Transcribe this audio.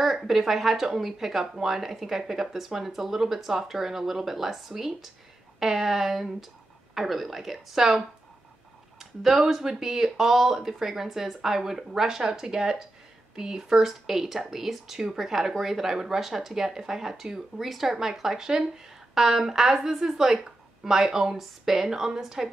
But if I had to only pick up one, I think I'd pick up this one. It's a little bit softer and a little bit less sweet, and I really like it. So those would be all the fragrances I would rush out to get, the first 8 at least, 2 per category, that I would rush out to get if I had to restart my collection. As this is like my own spin on this type